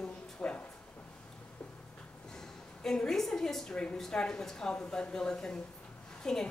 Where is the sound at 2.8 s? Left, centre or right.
Centre.